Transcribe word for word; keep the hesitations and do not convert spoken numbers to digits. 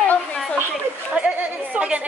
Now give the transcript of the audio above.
Okay, so check. Ay, ay, ay, again,